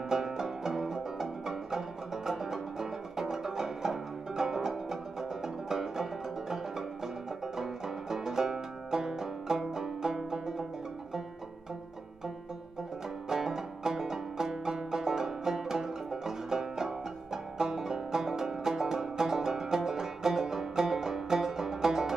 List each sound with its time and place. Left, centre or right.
0.1 s music: centre
7.5 s music: centre
13.3 s music: centre